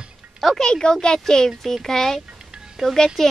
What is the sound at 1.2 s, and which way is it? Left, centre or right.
A child's voice, centre.